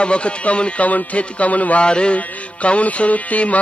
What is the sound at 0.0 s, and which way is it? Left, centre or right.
Speech, left.